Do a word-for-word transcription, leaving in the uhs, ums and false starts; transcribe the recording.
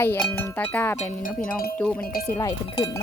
อันตะกร้าแบบนี้เนาะพี่น้องจูมันนี่ก็สิไล่เพิ่นขึ้น